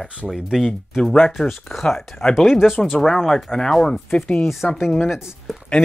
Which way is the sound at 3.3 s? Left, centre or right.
Centre.